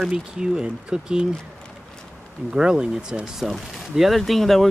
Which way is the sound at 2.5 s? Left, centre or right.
Centre.